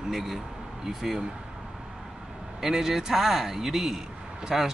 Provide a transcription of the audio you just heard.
Nigga. You feel me? And it's just time, you did. Time.